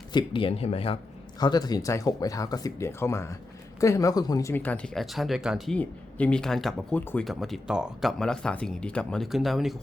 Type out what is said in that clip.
10เหรียญเห็นไหมครับ เขาจะตัดสินใจ 6 ไม้เท้ากับ 10 เหรียญเข้ามา ก็เลยทำให้คนคนนี้จะมีการ take action โดยการที่ยังมีการกลับมาพูดคุยกลับมาติดต่อกลับมารักษาสิ่งดีๆกลับมานึกขึ้นได้ว่านี่คือ